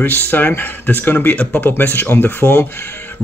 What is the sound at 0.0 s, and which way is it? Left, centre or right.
Speech, left.